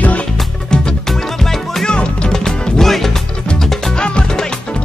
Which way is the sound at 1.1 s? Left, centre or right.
Centre.